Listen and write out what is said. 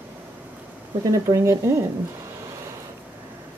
We're going to bring it in.